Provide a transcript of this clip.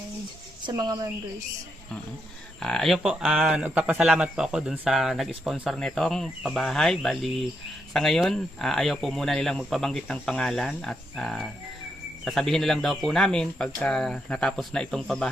Sa mga members. Ayun po, nagpapasalamat po ako dun sa nag-sponsor nitong pabahay. Bali, sa ngayon, ayaw po muna nilang magpabanggit ng pangalan at sasabihin na lang daw po namin pagka natapos na itong pabahay.